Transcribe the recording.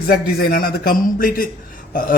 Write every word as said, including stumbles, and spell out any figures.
Zigzag ഡിസൈനാണ്. അത് complete.